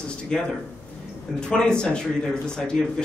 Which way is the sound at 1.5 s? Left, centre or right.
Centre.